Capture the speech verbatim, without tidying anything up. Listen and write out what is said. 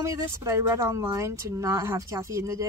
Me this, but I read online to not have caffeine the day.